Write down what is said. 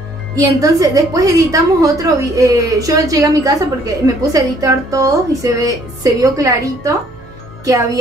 Y entonces después editamos otro, yo llegué a mi casa porque me puse a editar todo y se vio clarito que había.